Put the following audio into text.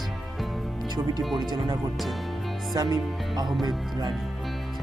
ছবিটি পরিচালনা করছেন শামীম আহমেদ রানী।